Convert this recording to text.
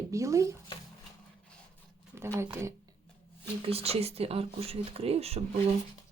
Білий. Давайте якийсь чистий аркуш відкрию, щоб було.